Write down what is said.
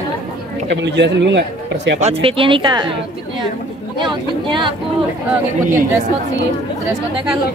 Oke, boleh jelasin dulu nggak persiapannya? Outfitnya nih, Kak. Outfitnya. Ini outfitnya aku ngikutin dress code sih. Dress code-nya kan.